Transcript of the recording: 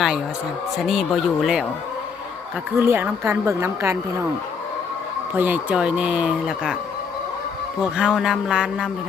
ก่ว่าซั่นสนี่บ่อยู่แล้ว ก็คือเลี้ยงน้ำกันเบิ่งน้ำกันพี่น้อง พ่อใหญ่จอยแน่แล้วก็ พวกเฮานำร้านนำพี่น้อง